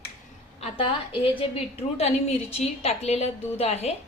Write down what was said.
आता हे जे बीटरूट आणि मिरची टाकलेलं दूध आहे.